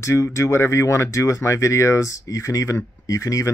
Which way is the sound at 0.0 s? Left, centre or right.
Left.